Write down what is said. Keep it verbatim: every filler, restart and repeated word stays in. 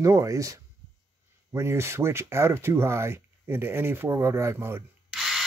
Noise when you switch out of two high into any four-wheel drive mode.